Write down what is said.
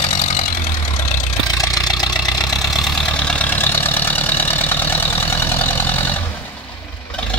(no speech)